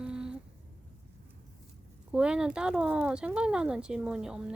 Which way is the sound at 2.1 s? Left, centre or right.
Centre.